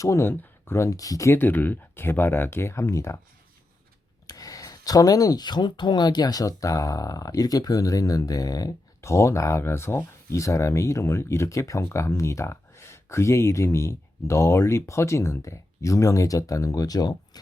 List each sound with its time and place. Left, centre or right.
0.0 s speech: left
0.9 s speech: left
1.3 s speech: left
4.3 s speech: left